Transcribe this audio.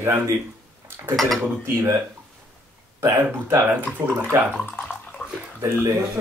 Grandi catene produttive per buttare anche fuori mercato delle.